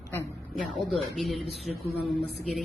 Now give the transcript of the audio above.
Evet. Yani o da belirli bir süre kullanılması gerekiyor.